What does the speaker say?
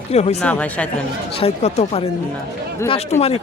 বিক্রি হয়েছে? না ভাই, 60 হয়নি। 60 করতেও পারেননি। না। কাস্টমারই।